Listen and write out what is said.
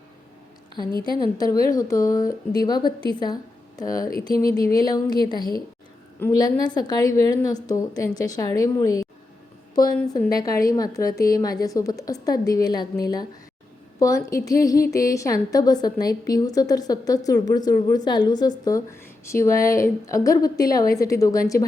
आणि त्यानंतर वेळ होतो दिवाबत्तीचा, तर इथे मी दिवे लावून घेत आहे. मुलांना सकाळी वेळ नसतो त्यांच्या शाळेमुळे, पण संध्याकाळी मात्र ते माझ्यासोबत असतात दिवे लागणीला. पण इथेही ते शांत बसत नाहीत. पिहूचं तर सतत चुळबुळ चुळबुळ चालूच असतं. शिवाय अगरबत्ती लावायसाठी दोघांचे.